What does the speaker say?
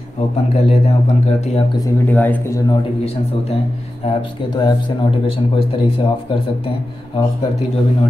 Open कर लेते हैं। ओपन करते ही आप किसी भी डिवाइस के जो नोटिफिकेशंस होते हैं ऐप्स के, तो ऐप्स के नोटिफिकेशन को इस तरीके से ऑफ़ कर सकते हैं। ऑफ़ करते ही जो भी।